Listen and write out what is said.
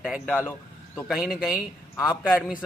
Tag डालो, तो कहीं ना कहीं आपका एडमिशन।